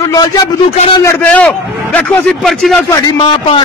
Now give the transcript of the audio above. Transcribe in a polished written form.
لو جی، بندوقاں نال لڑدے ہو۔ ویکھو، اسیں پرچی نال تہاڈی ماں پاڑ۔